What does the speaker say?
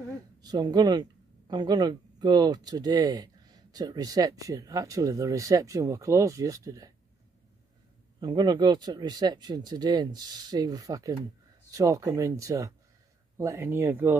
So I'm gonna go today to reception. Actually, the reception were closed yesterday. I'm gonna go to reception today and see if I can talk them into letting you go.